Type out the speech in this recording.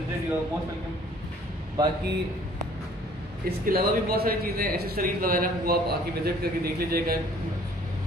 You are most welcome. बाकी इसके अलावा भी बहुत सारी चीज़ें, एसेसरीज वगैरह, वो आप आके विजिट करके देख लीजिएगा।